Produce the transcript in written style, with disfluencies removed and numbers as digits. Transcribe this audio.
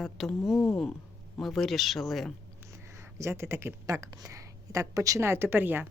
Тому ми вирішили взяти такий. Так, і так, починаю тепер я.